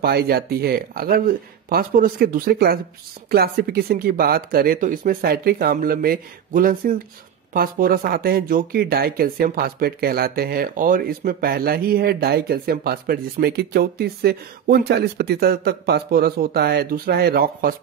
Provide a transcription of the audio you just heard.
पाई जाती है। अगर फास्फोरस के दूसरे क्लासिफिकेशन की बात करें तो इसमें साइट्रिक अम्ल में घुलनशील फास्फोरस आते हैं जो कि die calcium phosphate कहलाते हैं और इसमें पहला ही है die calcium phosphate जिसमें कि 34 से 39% तक फास्फोरस होता है। दूसरा है रॉक।